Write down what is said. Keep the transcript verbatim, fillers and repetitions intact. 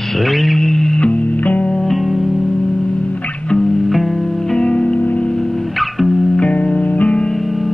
Say.